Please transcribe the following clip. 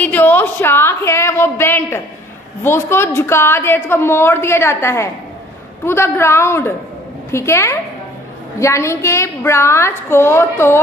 जो शाख है वो बेंट, वो उसको झुका दिया, उसको मोड़ दिया जाता है to the ground, ठीक है, यानी कि ब्रांच को तोड़।